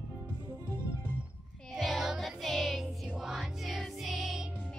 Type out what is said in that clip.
Build the things you want to see.